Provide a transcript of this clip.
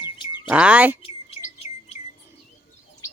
ไป